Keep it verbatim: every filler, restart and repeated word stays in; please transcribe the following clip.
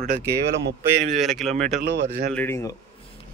ఉంటుంది. కేవలం ముప్పై ఎనిమిది వేల కిలోమీటర్లు ఒరిజినల్ రీడింగ్.